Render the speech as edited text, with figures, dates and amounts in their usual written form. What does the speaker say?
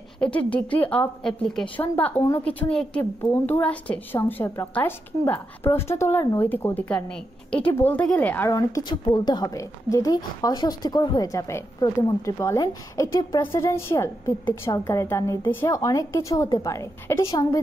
এটি degree of application বা অন্য কিছু নিয়ে একটি বন্ধু রাষ্ট্রের সংশয় প্রকাশ কিংবা প্রশ্ন তোলার নৈতিক অধিকার নেই। এটি বলতে গেলে আর অনেক কিছু বলতে হবে, যেটি অস্বস্তিকর হয়ে যাবে। প্রতিমন্ত্রী বলেন, একটি প্রেসিডেন্সিয়াল ভিত্তিক সরকারে তার নির্দেশে অনেক কিছু হতে পারে। এটি সংবিধান।